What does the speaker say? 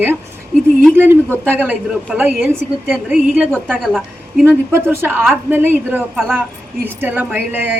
ಇದು ಈಗಲೇ ನಿಮಗೆ ಗೊತ್ತಾಗಲ್ಲ, ಇದ್ರ ಫಲ ಏನು ಸಿಗುತ್ತೆ ಅಂದರೆ ಈಗಲೇ ಗೊತ್ತಾಗಲ್ಲ. ಇನ್ನೊಂದು 20 ವರ್ಷ ಆದಮೇಲೆ ಇದರ ಫಲ, ಇಷ್ಟೆಲ್ಲ ಮಹಿಳೆ.